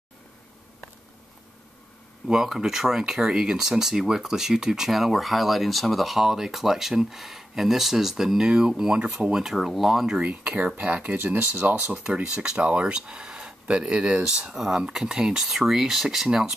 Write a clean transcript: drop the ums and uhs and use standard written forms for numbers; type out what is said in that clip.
Welcome to Troy and Kara Egan Scentsy Wickless YouTube channel. We're highlighting some of the holiday collection, and this is the new Wonderful Winter Laundry Care Package, and this is also $36, but it is contains three 16-ounce